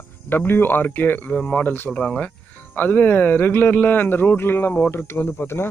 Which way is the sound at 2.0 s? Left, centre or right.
Centre.